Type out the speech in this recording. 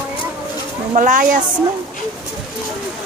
Lumalayas mo.